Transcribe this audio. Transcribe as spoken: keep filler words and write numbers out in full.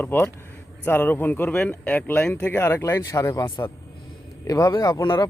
পর চারা রোপণ করবেন এক লাইন থেকে আরেক লাইন সাড়ে পাঁচ হাত। এভাবে আপনারা।